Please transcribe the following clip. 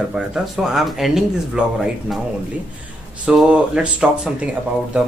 कर पाया था। So I am ending this vlog right now only. So let's talk something about the